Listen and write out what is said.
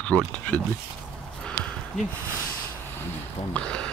Right, should be. Yeah.